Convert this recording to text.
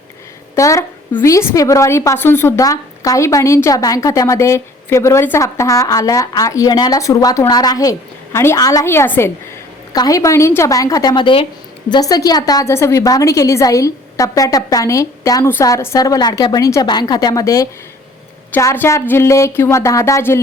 तर 20 फेब्रुवारीपासून सुद्धा काही बहिणींच्या बँक खात्यामध्ये फेब्रुवारीचा हप्ता हा आला येण्याला सुरुवात होणार आहे आणि आलाही असेल. काही बहिणींच्या बँक खात्यामध्ये जसं की आता जसं विभागणी केली जाईल टप्प्याटप्प्याने, त्यानुसार सर्व लाडक्या बहिणींच्या बँक खात्यामध्ये 4-4 जिल्हे किंवा 10-10 जिल्हे.